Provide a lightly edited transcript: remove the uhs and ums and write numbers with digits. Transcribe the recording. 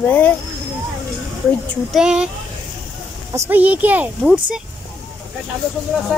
कोई जूते हैं। बस भाई ये क्या है, बूट्स है?